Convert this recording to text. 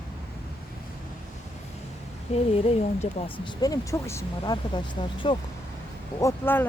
Her yere yonca basmış. Benim çok işim var arkadaşlar. Çok. Bu otlarla.